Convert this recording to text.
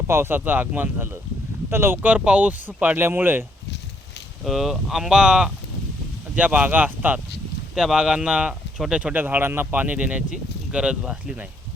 पावसाचं आगमन झालं. तर लवकर पाऊस पडल्यामुळे आंबा ज्या बागा असतात त्या बागांना, छोट्या छोट्या झाडांना पाणी देण्याची गरज भासली नाही.